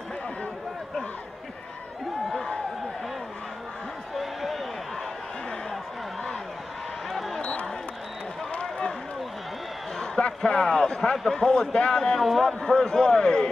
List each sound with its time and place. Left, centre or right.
4.2 s a sound: centre
7.2 s a sound: centre
8.5 s run: left
10.2 s speech: left
12.2 s a man's voice: centre
12.6 s a man's voice: centre